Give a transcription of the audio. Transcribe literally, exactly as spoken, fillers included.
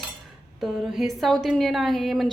तर हे south Indian आहे म्हणजे.